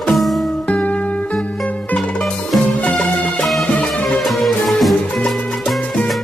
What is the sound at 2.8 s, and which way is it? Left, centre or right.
Music, centre.